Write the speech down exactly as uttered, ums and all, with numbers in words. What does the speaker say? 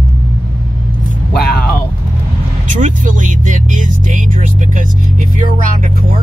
Wow. Truthfully, that is dangerous because if you're around a corner,